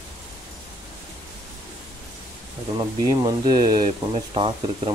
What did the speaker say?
அதுவும் பீம் வந்து எப்போவுமே ஸ்டாக் இருக்கிற.